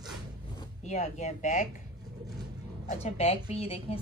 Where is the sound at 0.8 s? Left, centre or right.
Left.